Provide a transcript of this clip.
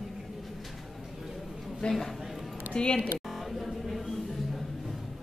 Venga, siguiente.